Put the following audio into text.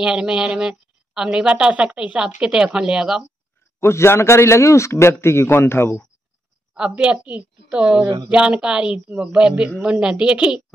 मेहर में अब नहीं बता सकते साहब कितने खन ले गओ। कुछ जानकारी लगी उस व्यक्ति की, कौन था वो? अब व्यक्ति तो जानकारी मुन्ने देखी।